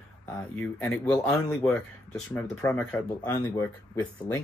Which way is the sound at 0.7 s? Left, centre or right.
Centre.